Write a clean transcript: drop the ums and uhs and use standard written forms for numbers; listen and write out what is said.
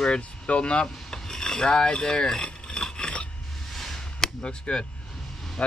Where it's building up right there. Looks good. That